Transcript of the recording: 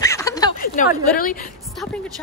No, literally, stop being a child.